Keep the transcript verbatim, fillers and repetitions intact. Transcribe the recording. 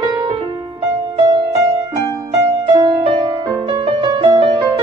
(no speech)